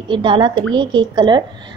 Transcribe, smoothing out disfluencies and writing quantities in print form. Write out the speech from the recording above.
डाला करिए कि कलर।